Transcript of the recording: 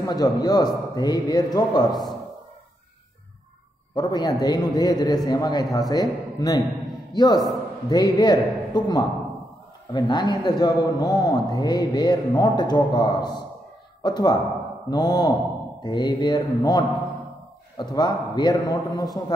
જવાબ, Yes, they were jokers. બરોબર, અહીંયા ધેયનું ધે જ રહેશે, એમાં કાંઈ થશે નહીં. Yes, they were ટૂંકમાં. હવે નાની અંદર જવાબ, No, they were not jokers અથવા No, they were not અથવા વેર નોટનું શું?